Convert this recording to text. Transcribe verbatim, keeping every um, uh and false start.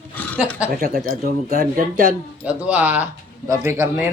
Kasakat ato magkaan dyan. Ato ah, dapi karne.